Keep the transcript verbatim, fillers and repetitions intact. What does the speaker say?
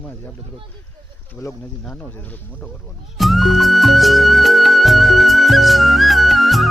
આપણે થોડોક વ્લોગ હજી નાનો છે, થોડોક મોટો કરવાનો છે.